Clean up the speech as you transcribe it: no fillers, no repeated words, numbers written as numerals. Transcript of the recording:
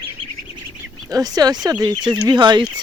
Ось, ось, дивіться, збігаються.